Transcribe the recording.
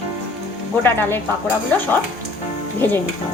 গোটা ডালের পাকোড়াগুলো সব ভেজে নিতে হবে।